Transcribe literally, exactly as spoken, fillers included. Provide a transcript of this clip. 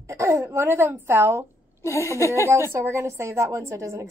One of them fell a minute ago, so we're gonna save that one so it doesn't